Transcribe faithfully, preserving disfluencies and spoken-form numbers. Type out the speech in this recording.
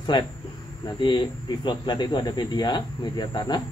Flat. Nanti di float plate itu ada media, media tanah.